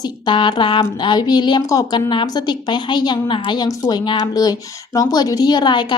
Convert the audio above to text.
สิตารามพี่เลี่ยมกรอบกันน้ำสติกไปให้อย่างหนาอย่างสวยงามเลย น้องเปิดอยู่ที่รายการ